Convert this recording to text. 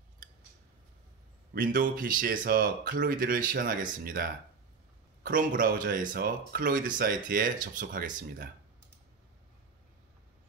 윈도우 PC에서 CLOiD를 시연하겠습니다. 크롬 브라우저에서 CLOiD 사이트에 접속하겠습니다.